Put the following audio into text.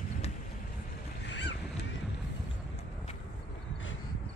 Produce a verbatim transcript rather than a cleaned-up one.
(no speech)